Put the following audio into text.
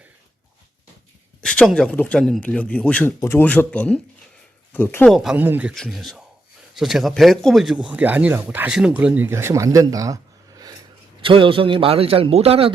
시청자, 구독자님들 여기 오셨던 그 투어 방문객 중에서. 그래서 제가 배꼽을 쥐고 그게 아니라고 다시는 그런 얘기 하시면 안 된다. 저 여성이 말을 잘 못 알아.